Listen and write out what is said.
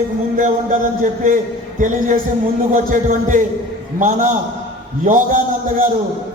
ముందే ఉంటుందని చెప్పి తెలియజేసి ముందుకు వచ్చేటువంటి మన యోగానంద గారు.